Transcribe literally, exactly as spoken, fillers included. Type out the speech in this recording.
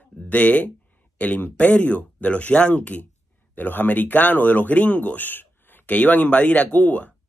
De el imperio de los yanquis, de los americanos, de los gringos, que iban a invadir a Cuba.